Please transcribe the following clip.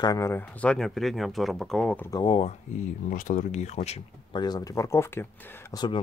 Камеры заднего, переднего обзора, бокового, кругового и множество других. Очень полезно при парковке, особенно.